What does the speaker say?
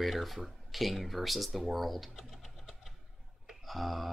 For King versus the World.